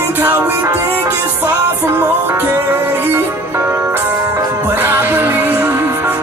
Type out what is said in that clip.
How we think is far from okay. But I believe.